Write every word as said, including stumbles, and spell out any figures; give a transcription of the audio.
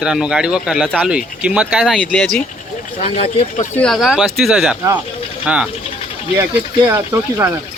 मित्रांनो, गाडी वखरला चालू आहे. किंमत काय सांगितली याची? सांगाचे पस्तीस हजार. पस्तीस हजार. हा. हां. याचे ते चौतीस हजार.